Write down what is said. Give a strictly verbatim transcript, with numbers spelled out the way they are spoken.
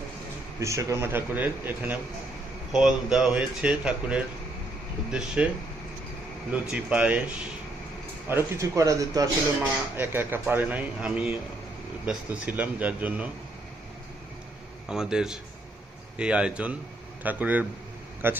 বিশ্বকর্মা ঠাকুরের এখানে ফল দেওয়া হয়েছে ঠাকুরের উদ্দেশ্যে, লুচি, পায়েস, আরও কিছু করা যেত। আসলে মা একা একা পারে নাই, আমি ব্যস্ত ছিলাম, যার জন্য আমাদের এই আয়োজন। ঠাকুরের কাছে।